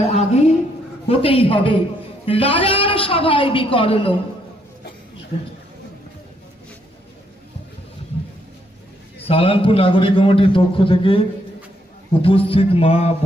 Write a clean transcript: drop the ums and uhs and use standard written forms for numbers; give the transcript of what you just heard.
আগে হতেই হবে রাজার সভায় বিকর্ণ। সালানপুর নাগরিক কমিটির পক্ষ থেকে উপস্থিত মা।